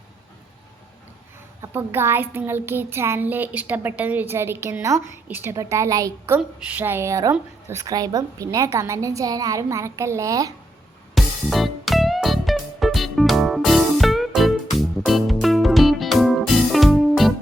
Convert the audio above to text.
അപ്പോൾ ഗായ്സ്, നിങ്ങൾക്ക് ഈ ചാനൽ ഇഷ്ടപ്പെട്ടെന്ന് വിചാരിക്കുന്നു. ഇഷ്ടപ്പെട്ടാൽ ലൈക്കും ഷെയറും സബ്സ്ക്രൈബും പിന്നെ കമൻറ്റും ചെയ്യാൻ ആരും മറക്കല്ലേ.